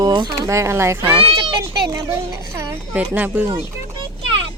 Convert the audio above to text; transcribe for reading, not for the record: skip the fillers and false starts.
ได้อะไรคะ มันจะเป็นเป็ดนะบึ้งนะคะ เป็ดหน้าบึ้ง ไปแกะ